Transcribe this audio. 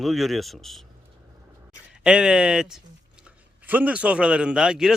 Görüyorsunuz. Evet. Fındık sofralarında Giresun.